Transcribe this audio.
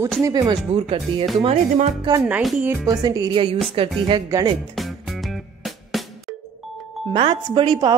सोचने पे मजबूर करती है। तुम्हारे दिमाग का 98% एरिया यूज करती है गणित। मैथ्स बड़ी।